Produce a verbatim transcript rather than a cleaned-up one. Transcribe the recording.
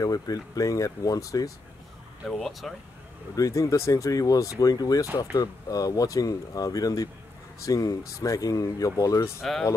Were playing at one stage? They were what, sorry? Do you think the century was going to waste after uh, watching uh, Virandeep Singh smacking your bowlers Um, all